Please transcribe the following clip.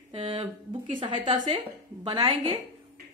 Book की सहायता से बनाएंगे।